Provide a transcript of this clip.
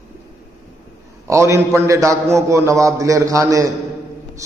और इन पंडे डाकुओं को नवाब दिलेर खान ने।